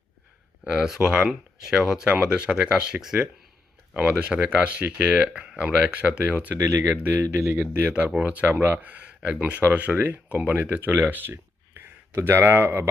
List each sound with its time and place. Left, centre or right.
0.6 s speech: centre
1.3 s speech: centre
3.9 s speech: centre
6.6 s speech: right